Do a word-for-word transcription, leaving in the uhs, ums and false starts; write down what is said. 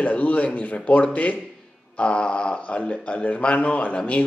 La duda en mi reporte a, al, al hermano, al amigo.